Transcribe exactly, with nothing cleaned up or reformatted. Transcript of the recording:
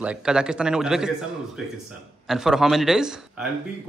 Like Kazakhstan and Uzbekistan? Kazakhstan and Uzbekistan. And for how many days? I'll be.